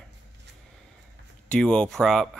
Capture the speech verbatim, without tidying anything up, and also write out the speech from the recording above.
Duo prop.